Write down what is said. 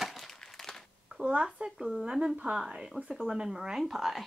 Classic lemon pie. It looks like a lemon meringue pie.